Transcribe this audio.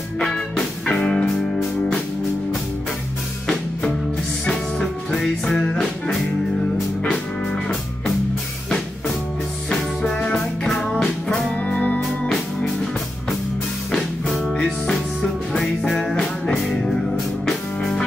This is the place that I live. This is where I come from. This is the place that I live.